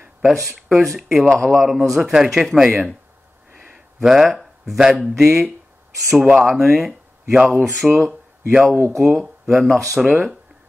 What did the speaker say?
Bəs öz ilahlarınızı tərk etməyin və Vəddi, Suvanı, Yağusu, Yavuqu və Nasrı.